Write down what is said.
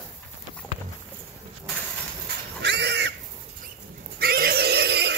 (no speech)